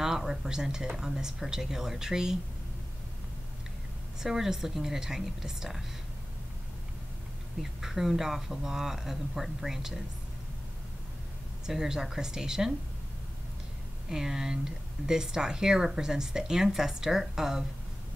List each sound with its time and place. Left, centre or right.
0.0 s speech: centre
4.2 s speech: centre
7.6 s speech: centre
11.6 s speech: centre
14.0 s speech: centre